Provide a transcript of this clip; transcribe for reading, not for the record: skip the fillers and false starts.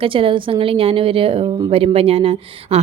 ചില ദിവസങ്ങളിൽ ഞാൻ വരുമ്പോൾ ഞാൻ.